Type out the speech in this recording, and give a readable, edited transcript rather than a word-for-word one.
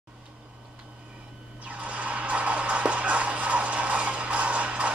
(no speech)